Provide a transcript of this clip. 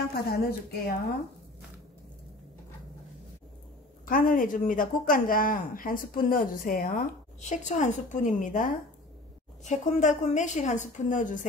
양파 다 넣어줄게요. 간을 해줍니다. 국간장 한 스푼 넣어주세요. 식초 한 스푼입니다. 새콤달콤 매실 한 스푼 넣어주세요.